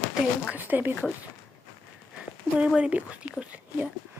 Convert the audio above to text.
There because. Bari bari because yeah.